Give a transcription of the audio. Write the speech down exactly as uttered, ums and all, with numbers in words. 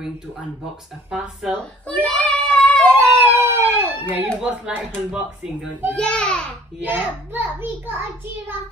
Going to unbox a parcel. Hooray! Yeah, you both like unboxing, don't you? Yeah. Yeah. Yeah, but we got a giraffe.